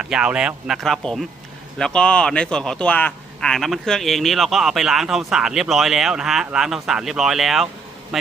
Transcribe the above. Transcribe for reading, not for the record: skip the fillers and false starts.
ยาวแล้วนะครับผมแล้วก็ในส่วนของตัวอ่างน้ำมันเครื่องเองนี้เราก็เอาไปล้างทำความสะอาดเรียบร้อยแล้วนะฮะล้างทำความสะอาดเรียบร้อยแล้วไม่